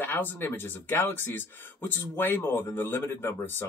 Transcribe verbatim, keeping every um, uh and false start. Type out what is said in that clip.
Thousand images of galaxies, which is way more than the limited number of